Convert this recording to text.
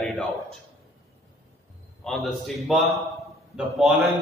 Out. On the stigma, the pollen.